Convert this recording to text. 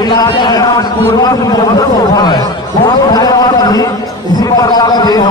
बहुत बहुत धन्यवाद। इसी प्रकार का।